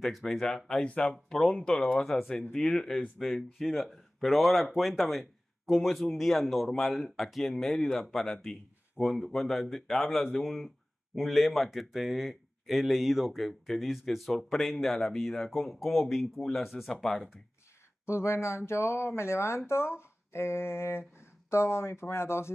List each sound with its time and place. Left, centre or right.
0.0 s speech: centre
0.4 s speech: centre
0.8 s speech: left
1.1 s speech: centre
2.0 s speech: centre
9.0 s speech: centre
9.3 s speech: centre
18.0 s speech: left